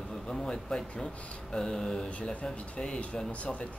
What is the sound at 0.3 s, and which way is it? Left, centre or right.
Speech, centre.